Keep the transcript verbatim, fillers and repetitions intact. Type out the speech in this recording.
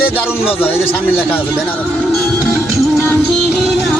দারুণ মজা, এই যে সামনে লেখা আছে ব্যানার আছে।